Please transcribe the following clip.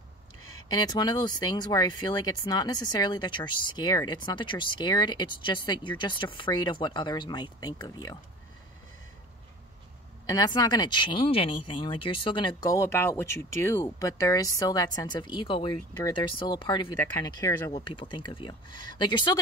And it's one of those things where I feel like it's not necessarily that you're scared. It's not that you're scared. It's just that you're just afraid of what others might think of you. And that's not going to change anything. Like, you're still going to go about what you do, but there is still that sense of ego where there's still a part of you that kind of cares about what people think of you. Like, you're still